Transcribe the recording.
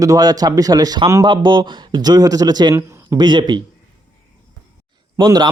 2026 সালে সম্ভাব্য জয়ী হতে চলেছেন বিজেপি। বন্ধুরা।